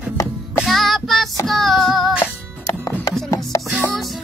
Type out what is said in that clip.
Na Pasko. Sana sa susunod.